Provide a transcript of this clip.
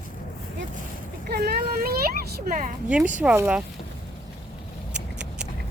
Kanalını yemiş mi? Yemiş valla.